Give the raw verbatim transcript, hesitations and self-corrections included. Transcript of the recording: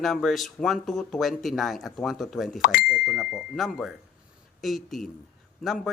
Numbers one to twenty-nine at one to twenty-five. Ito na po. Number eighteen. Number